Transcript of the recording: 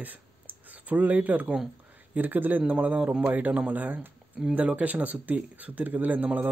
Full லைட்டில் இருக்கும். இருக்கிறதுல இந்த மலை தான் ரொம்ப ஹைட்டான மலை. இந்த லொக்கேஷனை சுற்றி சுற்றி இருக்கிறதுல இந்த மலை தான்.